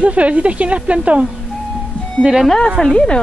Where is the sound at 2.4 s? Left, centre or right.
Centre.